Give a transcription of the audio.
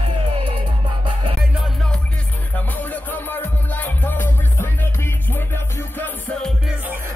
I not know this. I'm only come around like tourists in the beach with a few club sodas.